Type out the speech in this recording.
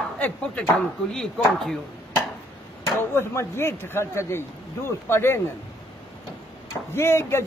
Ek puṭ tʰam kuli kon tʰiyun. To us ma jeek kharcha dey, dus paḍenan. Jeek.